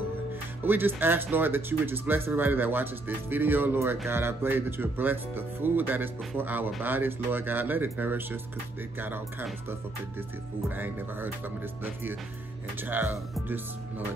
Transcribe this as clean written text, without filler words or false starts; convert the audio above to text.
But we just ask, Lord, that you would just bless everybody that watches this video, Lord God. I pray that you would bless the food that is before our bodies, Lord God. Let it nourish us, because they got all kind of stuff up in this here food. I ain't never heard some of this stuff here. And child, just, Lord.